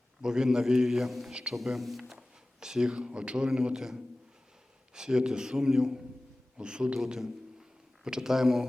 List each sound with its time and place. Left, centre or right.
0.2 s speech: centre
1.3 s a man's voice: centre
1.5 s a man's voice: centre
8.0 s speech: centre